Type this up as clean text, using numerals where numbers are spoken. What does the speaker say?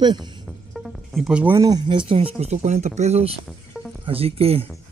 Y pues bueno, esto nos costó 40 pesos, así que.